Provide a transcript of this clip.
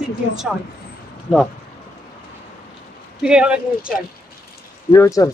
Pijem čaj. Da. Pije ovaj čaj. Jučer.